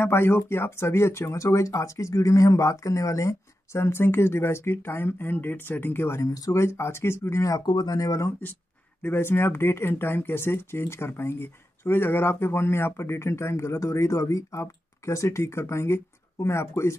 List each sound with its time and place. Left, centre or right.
0.0 s speech: left
6.2 s speech: left
7.6 s speech: left
7.9 s speech: left
9.0 s speech: left